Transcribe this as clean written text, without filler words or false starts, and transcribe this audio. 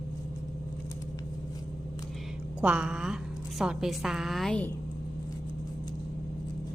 ขวาสอดไปซ้าย